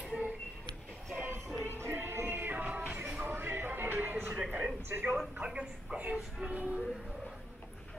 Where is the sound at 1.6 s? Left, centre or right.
Right.